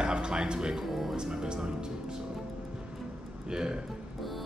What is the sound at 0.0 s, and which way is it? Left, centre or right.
Music, right.